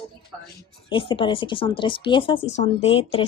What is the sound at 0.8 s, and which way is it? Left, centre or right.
Speech, centre.